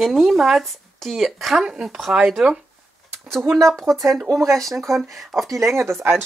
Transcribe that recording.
Ihr niemals die Kantenbreite zu 100% umrechnen könnt auf die Länge des